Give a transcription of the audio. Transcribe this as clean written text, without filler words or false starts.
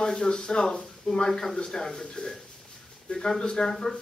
Like yourself who might come to Stanford today. They come to Stanford.